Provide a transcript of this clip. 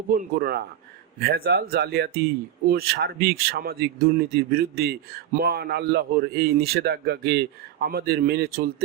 গোপন করো না। ভেজাল, জালিয়াতি ও সার্বিক সামাজিক দুর্নীতির বিরুদ্ধে মহান আল্লাহর এই নিষেধাজ্ঞাকে আমাদের মেনে চলতে।